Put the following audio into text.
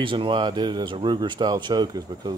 Reason why I did it as a Ruger style choke is because